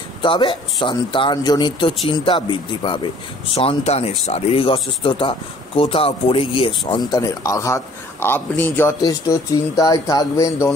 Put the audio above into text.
তবে সন্তানজনিত চিন্তা বৃদ্ধি পাবে। সন্তানের শারীরিক অসুস্থতা, কোথাও পড়ে গিয়ে সন্তানের আঘাত, আপনি যথেষ্ট চিন্তায় থাকবেন।